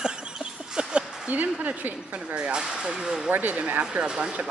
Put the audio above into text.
You didn't put a treat in front of every obstacle. You rewarded him after a bunch of